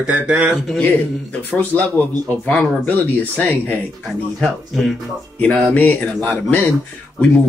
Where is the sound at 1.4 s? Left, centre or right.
Left.